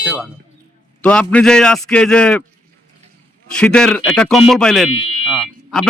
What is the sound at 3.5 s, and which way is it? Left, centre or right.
A man's voice, centre.